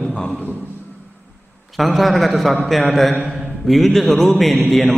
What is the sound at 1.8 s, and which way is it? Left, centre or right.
A man's voice, centre.